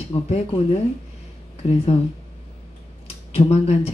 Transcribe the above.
거 빼고는. 그래서 조만간.